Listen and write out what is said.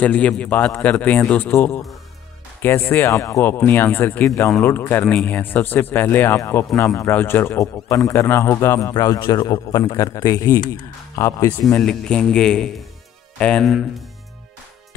चलिए बात करते हैं दोस्तों, कैसे आपको अपनी आंसर की डाउनलोड करनी है। सबसे पहले आपको अपना ब्राउज़र ओपन करना होगा। ब्राउज़र ओपन करते ही आप इसमें लिखेंगे NTA।